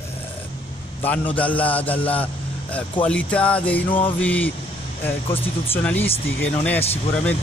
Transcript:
Vanno dalla qualità dei nuovi costituzionalisti, che non è sicuramente